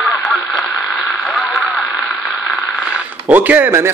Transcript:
Ok, bah merci.